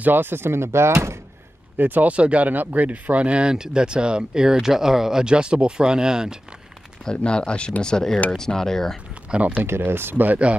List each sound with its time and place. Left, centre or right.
0.0 s speech: right
1.8 s speech: right
2.1 s speech: right
7.1 s speech: centre
9.1 s a sound: right
9.6 s speech: right